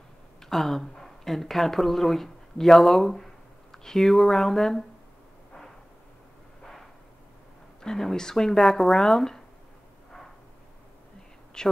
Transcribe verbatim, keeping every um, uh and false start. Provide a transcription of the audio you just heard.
Um, and kind of put a little yellow hue around them. And then we swing back around.